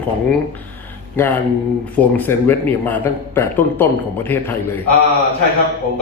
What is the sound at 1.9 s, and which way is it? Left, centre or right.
A man's voice, centre.